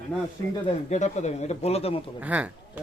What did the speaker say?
না, সিংটা দেখেন, গেটআপটা দেখেন, এটা বলতের মতো। হ্যাঁ।